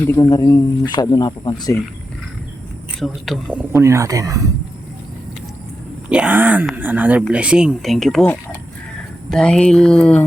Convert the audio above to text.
Hindi ko na rin masyado napapansin. So ito, kukunin natin. Yan, another blessing. Thank you po. Dahil